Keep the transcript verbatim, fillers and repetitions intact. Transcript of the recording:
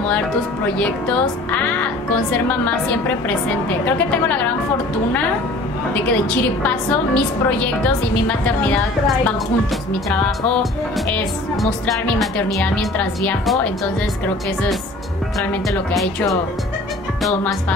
Acomodar tus proyectos. Ah, con ser mamá siempre presente. Creo que tengo la gran fortuna de que de chiripazo mis proyectos y mi maternidad van juntos. Mi trabajo es mostrar mi maternidad mientras viajo, entonces creo que eso es realmente lo que ha hecho todo más fácil.